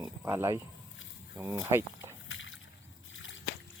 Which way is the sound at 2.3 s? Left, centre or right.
Left.